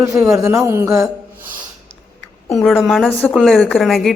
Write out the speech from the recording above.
55 வருதுன்னா உங்களோட மனசுக்குள்ளே இருக்கிற.